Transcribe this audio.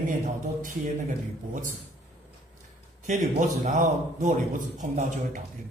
面哦都贴那个铝箔纸，贴铝箔纸，然后如果铝箔纸碰到就会导电。